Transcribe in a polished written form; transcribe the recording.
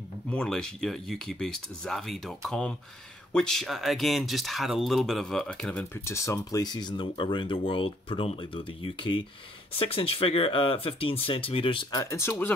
more or less UK-based Zavvi.com, which again just had a little bit of a kind of input to some places around the world, predominantly though the UK. 6-inch figure, 15 centimeters, and so it was a